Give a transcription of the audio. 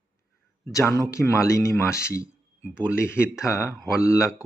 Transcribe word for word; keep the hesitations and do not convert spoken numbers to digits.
জানকী মালিনী মাসি বলে হেথা হল্লা।